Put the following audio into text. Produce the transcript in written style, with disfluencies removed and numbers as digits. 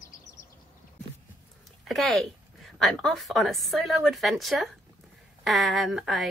Okay, I'm off on a solo adventure. I